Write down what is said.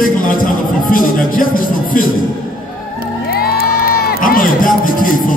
A lot of times I'm from Philly. Now Jeff is from Philly. I'm an adopted kid from